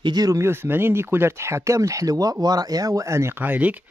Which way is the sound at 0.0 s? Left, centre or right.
Right.